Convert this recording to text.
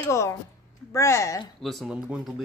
Bagel. Bread. Listen, I'm going to be.